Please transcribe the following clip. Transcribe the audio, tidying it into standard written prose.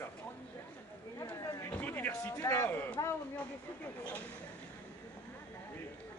Une biodiversité là. Va au mur des. Oui.